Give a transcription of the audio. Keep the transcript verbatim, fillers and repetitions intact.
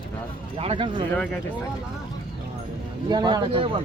ఇరవైకి అయితే ఇస్తాను.